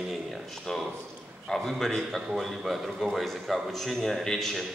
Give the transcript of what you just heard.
Мнение, что о выборе какого-либо другого языка обучения речи.